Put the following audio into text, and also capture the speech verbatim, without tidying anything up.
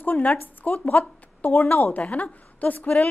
को नट्स को बहुत तोड़ना होता है ना, तो स्क्विरल।